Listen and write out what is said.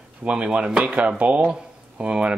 When we want to make our bowl, when we want to